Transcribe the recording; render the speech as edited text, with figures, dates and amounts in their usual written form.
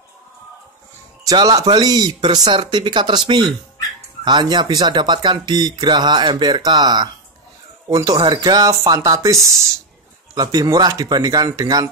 Jalak Bali bersertifikat resmi hanya bisa dapatkan di Graha MBRK. Untuk harga fantastis, lebih murah dibandingkan dengan